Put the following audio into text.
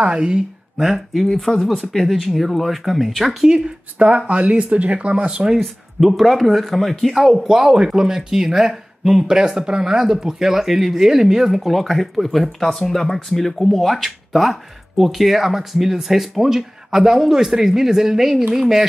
Cair, né? E fazer você perder dinheiro, logicamente. Aqui está a lista de reclamações do próprio Reclame Aqui, ao qual o Reclame Aqui, né, não presta para nada, porque ele mesmo coloca a reputação da MaxMilhas como ótimo, tá? Porque a MaxMilhas responde, a da 123 Milhas ele nem mexe.